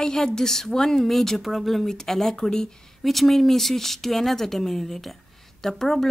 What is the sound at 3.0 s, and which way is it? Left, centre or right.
Speech, centre.